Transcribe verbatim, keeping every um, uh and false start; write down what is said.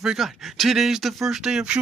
Forgot, today's the first day of shooting.